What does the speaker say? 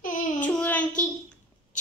चूरन की।